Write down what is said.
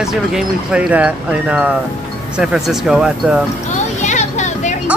Reminds me of a game we played at in San Francisco at the. Oh yeah, the very.